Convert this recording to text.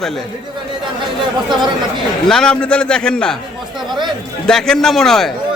তাহলে। না না, আপনি তাহলে দেখেন না, দেখেন না মনে হয়।